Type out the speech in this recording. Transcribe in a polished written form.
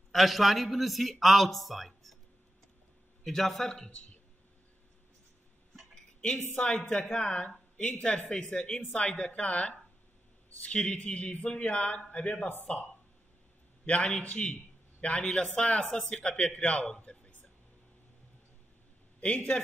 ئەشوانی بنووسی outside. اینجا فەرقی چییە؟ Inside ەکان، interface ە inside ەکان security level یان ئەبێ بە 100. یعنی چی؟ یعنی 100% سیقە پێکراوە interface ە.